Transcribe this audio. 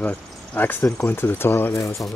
An accident going to the toilet there or something.